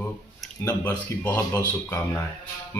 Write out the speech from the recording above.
नव वर्ष की बहुत बहुत शुभकामनाएं।